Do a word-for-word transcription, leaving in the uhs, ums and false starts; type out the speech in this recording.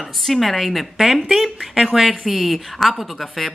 Σήμερα είναι Πέμπτη, έχω έρθει από τον καφέ.